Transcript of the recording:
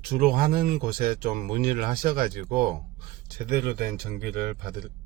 주로 하는 곳에 좀 문의를 하셔가지고 제대로 된 정비를